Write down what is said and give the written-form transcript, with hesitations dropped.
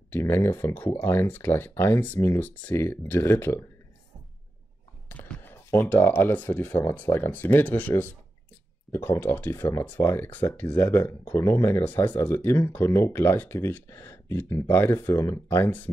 Die Menge von Q1 gleich 1 minus C Drittel. Und da alles für die Firma 2 ganz symmetrisch ist, bekommt auch die Firma 2 exakt dieselbe Cournot-Menge. Das heißt also, im Cournot-Gleichgewicht bieten beide Firmen 1